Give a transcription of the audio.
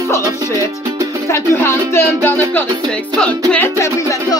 Full of shit. Time to hunt them down, I've got a 6-foot pit. Every letter.